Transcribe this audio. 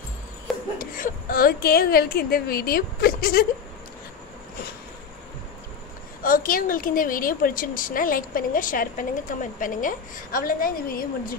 Okay, உங்களுக்கு இந்த video பிடிச்சிருந்துச்சுன்னா லைக் பண்ணுங்கள், ஷேர் பண்ணுங்கள், கமெண்ட் பண்ணுங்கள். அவ்வளோதான், இந்த வீடியோ முடிஞ்சு.